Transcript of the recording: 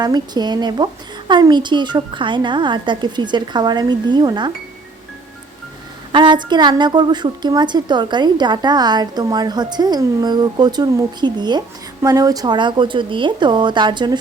আমি খেয়ে নেব। আর মিঠি এসব খায় না, আর তাকে ফ্রিজের খাবার আমি দিও না। আর আজকে রান্না করব শুটকি মাছের তরকারি, ডাঁটা আর তোমার হচ্ছে কচুর মুখি দিয়ে, মানে ওই ছড়া কচু দিয়ে। তো তার জন্য।